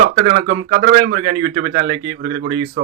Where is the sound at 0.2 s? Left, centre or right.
Right.